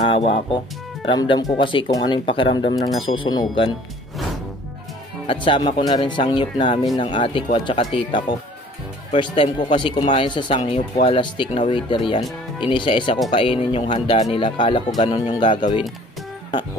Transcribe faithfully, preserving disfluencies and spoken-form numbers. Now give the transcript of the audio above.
Naawa ako. Ramdam ko kasi kung ano yung pakiramdam ng nasusunugan. At sama ko na rin sangyup namin ng ate ko at saka tita ko. First time ko kasi kumain sa sangyup, wala stick na waiter yan. Inisa-isa ko kainin yung handa nila, kala ko ganun yung gagawin.